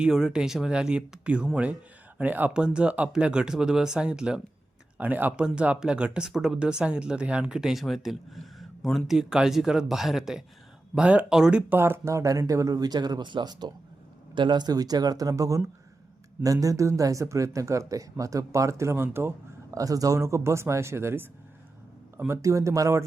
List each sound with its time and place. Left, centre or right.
0.0 s speech: centre; by 2.5 s right
2.5 s speech: centre
10.9 s speech: centre
11.3 s speech: centre
12.0 s speech: right
14.5 s speech: right
19.7 s speech: right
22.3 s speech: right